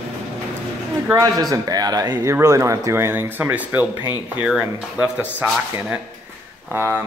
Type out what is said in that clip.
The garage isn't bad. You really don't have to do anything. Somebody spilled paint here and left a sock in it.